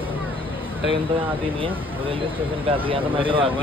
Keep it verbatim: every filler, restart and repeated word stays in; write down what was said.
Train तो यहाँ आती नहीं है, रेलवे स्टेशन पे आती है, यहाँ तो मेट्रो आती है।